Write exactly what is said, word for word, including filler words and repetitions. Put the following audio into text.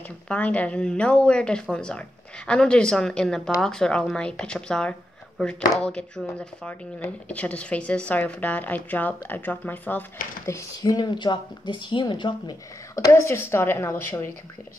Can find. I don't know where the phones are. I know there's on in the box where all my pet shops are, where it all get ruined and farting in each other's faces. Sorry for that. I dropped I dropped myself. The human dropped this human dropped me. Okay, let's just start it and I will show you the computers.